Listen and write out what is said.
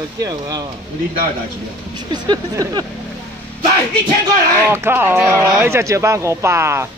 这有啊。恁兜的代志啊。来，1000块来！我靠！彼只石板500。